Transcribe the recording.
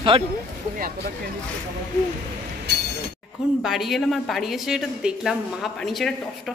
এখন বাড়ি এলাম, আর বাড়ি এসে এটা দেখলাম মা বানিয়েছে, এটা টস টস।